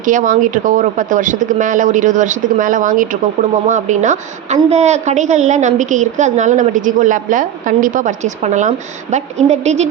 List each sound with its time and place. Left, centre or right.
0.0 s a woman's voice: right